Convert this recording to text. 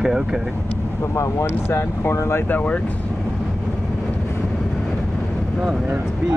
Okay. But my one sad corner light that works. No, man, it's B.